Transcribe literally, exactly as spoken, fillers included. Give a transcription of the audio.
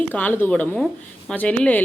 కాలు దువ్వడము. మా చెల్లె.